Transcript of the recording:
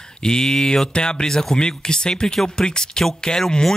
E eu tenho a brisa comigo que sempre que eu quero muito.